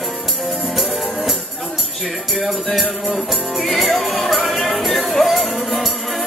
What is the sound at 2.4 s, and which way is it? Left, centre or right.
Music, centre.